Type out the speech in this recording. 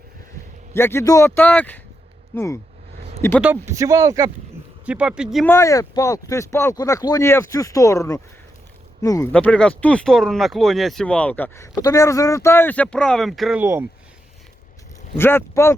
Як іду отак, ну, і потім сівалка типа піднімає палку, тобто палку наклонює в цю сторону. Ну, наприклад, в ту сторону наклонює сівалка. Потім я розвертаюся правим крилом. Вже палку.